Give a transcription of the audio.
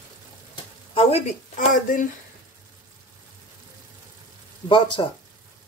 I will be adding butter.